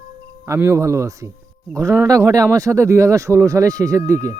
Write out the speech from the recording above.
আমিও ভালো আছি। ঘটনাটা ঘটে আমার সাথে 2016 সালের শেষের দিকে।